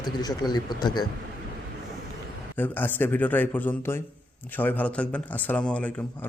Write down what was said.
কৃষকরা লিপ্ত থাকে। আজকে ভিডিওটা এই পর্যন্তই। সবাই ভালো থাকবেন। আসসালামু আলাইকুম।